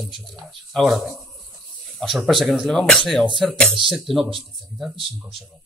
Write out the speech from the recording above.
O traballo. Agora ben, a sorpresa que nos levamos é a oferta de sete novas especialidades en conservatorio.